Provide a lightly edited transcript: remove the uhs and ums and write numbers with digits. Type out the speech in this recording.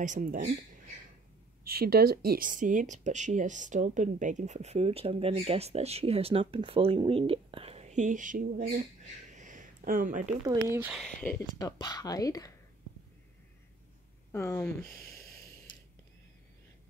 Some then. She does eat seeds, but she has still been begging for food, so I'm gonna guess that she has not been fully weaned yet. He, she, whatever. I do believe it is a pied.